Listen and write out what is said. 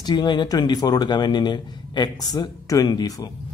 16 കഴിഞ്ഞാൽ 24 കൊടുക്കാം എന്നിന്, X 24.